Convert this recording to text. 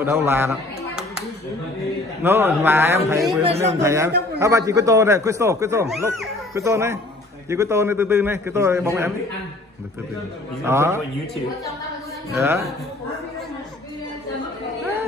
Đâu là đó. Nó là em thầy, thầy em. À, bà chị cái tô này, cái tô, look, cái tô này. Chị cái tô này từ từ này, cái tô này bóng em. Từ từ. Đó. YouTube. Yeah.